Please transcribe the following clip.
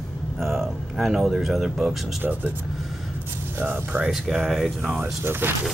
I know there's other books and stuff that price guides and all that stuff that